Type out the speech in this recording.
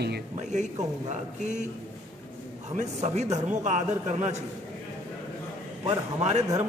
मैं यही कहूँगा कि हमें सभी धर्मों का आदर करना चाहिए, पर हमारे धर्म।